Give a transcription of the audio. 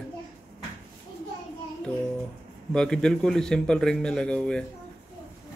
तो बाकी बिल्कुल ही सिंपल रिंग में लगा हुआ है।